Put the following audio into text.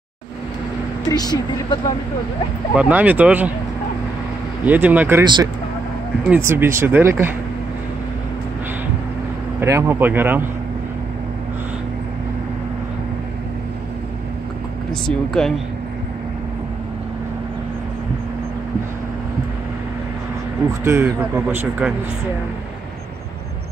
Трещит или под вами тоже? Под нами тоже. Едем на крыше Mitsubishi Delica. Прямо по горам. Какой красивый камень. Ух ты, какой большой камень.